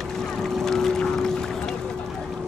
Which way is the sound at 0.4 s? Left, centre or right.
Centre.